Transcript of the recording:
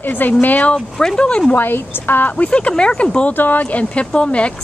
Is a male brindle and white. We think American Bulldog and Pit Bull mix.